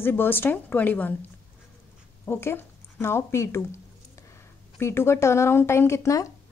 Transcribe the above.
The burst time 21. Okay, now P2. P2 का turn around time कितना है?